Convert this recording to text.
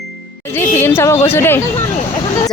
আজি ফিল্ম চাব গৈছোঁ দেই।